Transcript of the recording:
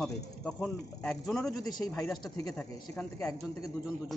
হবে, তখন একজনেরও যদি সেই ভাইরাসটা থেকে থাকে, সেখান থেকে একজন থেকে দুজন, দুজন।